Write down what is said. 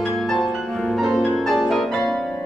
(no speech)